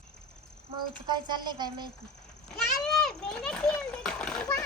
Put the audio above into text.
मग काय चाललंय काय माहिती.